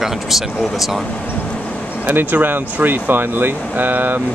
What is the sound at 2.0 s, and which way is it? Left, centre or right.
Speech, right.